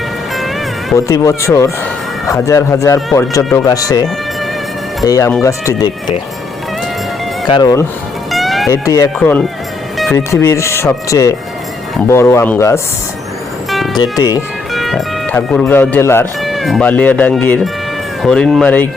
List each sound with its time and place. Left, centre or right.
0.3 s music: centre
0.9 s speech: centre
5.0 s speech: centre
7.4 s speech: centre
8.3 s music: centre
8.7 s speech: centre
13.7 s music: centre
13.9 s speech: centre
14.7 s speech: centre